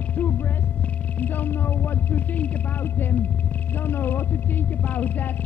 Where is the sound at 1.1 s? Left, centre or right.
Left.